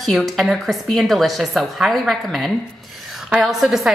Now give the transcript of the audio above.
Cute and they're crispy and delicious, so highly recommend. I also decided